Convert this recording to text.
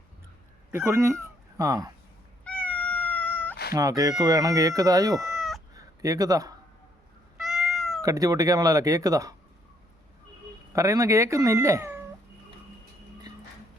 കുറിഞ്ഞി. ആ ആ കേക്ക് വേണം, കേക്ക് തായോ, കേക്ക് താ. കടിച്ചു പൊട്ടിക്കാനുള്ളതല്ല, കേക്ക് താ. പറയുന്ന കേൾക്കുന്നില്ലേ?